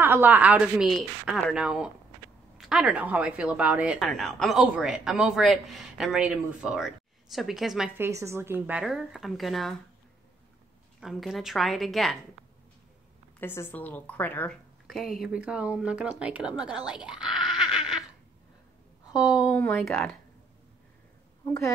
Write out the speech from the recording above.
A lot out of me. I don't know. I don't know how I feel about it. I don't know. I'm over it. I'm over it. And I'm ready to move forward. So because my face is looking better, I'm gonna try it again. This is the little critter. Okay, here we go. I'm not gonna like it. I'm not gonna like it. Ah! Oh my God. Okay.